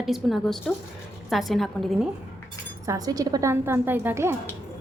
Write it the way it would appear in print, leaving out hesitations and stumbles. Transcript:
Tea spoon ಆಗೋಷ್ಟು ಸಾಸಿವೆನ ಹಾಕ್ಕೊಂಡಿದ್ದೀನಿ. ಸಾಸಿವೆ ಚಿಟಪಟ ಅಂತ ಅಂತ ಇದ್ದಾಗಲೇ.